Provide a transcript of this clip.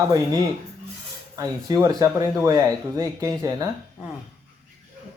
बहिणी 80 वर्षापर्यंत वय आहे, तुझं 81 आहे ना? हं.